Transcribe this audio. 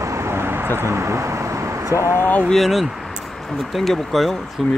자손이고 저 위에는 한번 당겨 볼까요? 줌.